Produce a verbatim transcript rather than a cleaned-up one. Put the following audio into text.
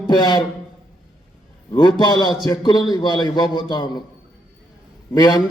ముప్పై ఆరు రూపాయల చెక్కులను ఇవాళ ఇవ్వబోతా ఉన్నాం. మీ అందరూ.